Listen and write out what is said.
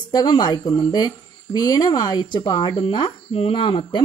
പുസ്തകം വായിക്കുന്നുണ്ട്. വീണ വായിച്ചു പാടുന്ന മൂന്നാമത്തെ.